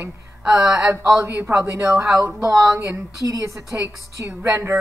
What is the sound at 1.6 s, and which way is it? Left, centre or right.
A woman's voice, right.